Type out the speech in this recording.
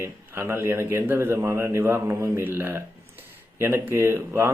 ஆனால் எனக்கு எந்த விதமான நிவாரணமும் இல்லை. எனக்கு.